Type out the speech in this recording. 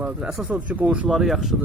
Əsas odur ki, qonşuları yaxşıdır.